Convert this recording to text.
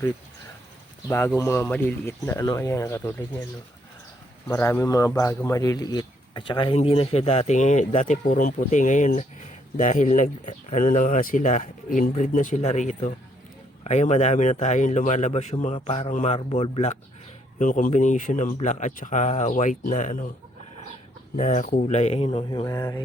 Bagong mga maliliit na ano, ayan, katulad niyan, no. Maraming mga bago maliliit. At saka hindi na siya dati ngayon, dati purong puti, ngayon dahil nag ano na nga sila, inbreed na sila rito. Ayun, madami na tayong lumalabas yung mga parang marble black, yung combination ng black at saka white na ano na kulay. Ayun, oh, yung mga.